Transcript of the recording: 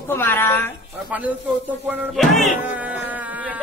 కుమారా. పని.